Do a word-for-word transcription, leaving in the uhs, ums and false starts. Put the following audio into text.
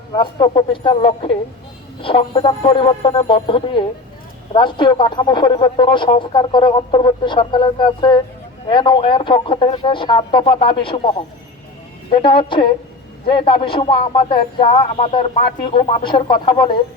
রাষ্ট্র প্রতিষ্ঠার লক্ষ্যে সংবিধান পরিবর্তনের মধ্য দিয়ে রাষ্ট্রীয় কাঠামো পরিবর্তন ও সংস্কার করে অন্তর্বর্তী সরকারের কাছে এনও এর পক্ষ থেকে সাত দফা দাবিসমূহ, যেটা হচ্ছে যে দাবিসমূহ আমাদের যা আমাদের মাটি ও মানুষের কথা বলে।